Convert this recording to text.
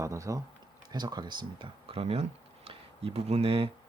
나눠서 해석하겠습니다. 그러면 이 부분에